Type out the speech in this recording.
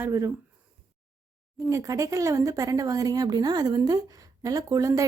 வரும். நீங்கள் கடைகளில் வந்து பிரண்டை வாங்குறீங்க அப்படின்னா அது வந்து நல்லா கொழுந்தாக.